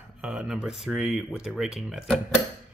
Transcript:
Number 3 with the raking method.